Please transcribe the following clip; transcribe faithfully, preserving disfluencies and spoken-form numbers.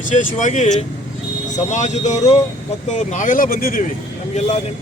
ವಿಶೇಷವಾಗಿ ಸಮಾಜದವರು ಮತ್ತು ನಾವೆಲ್ಲ ಬಂದಿದ್ದೀವಿ. ನಮಗೆಲ್ಲ ನಿಮ್ಮ.